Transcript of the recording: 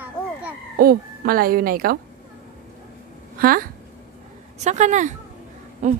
Oh, malayo na ikaw? Ha? Saan ka na? Oh.